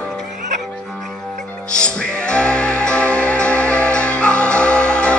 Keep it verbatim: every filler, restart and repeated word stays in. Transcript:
Spiel.